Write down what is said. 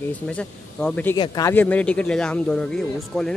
इसमें से। तो अभी ठीक है, काव्य मेरी टिकट ले जा हम दोनों की, उसको लेना।